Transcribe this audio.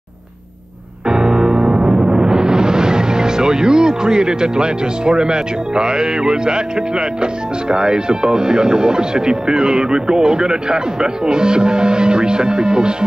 So you created Atlantis for Imagic. I was at Atlantis. The skies above the underwater city filled with Gorgon attack vessels. Three sentry posts.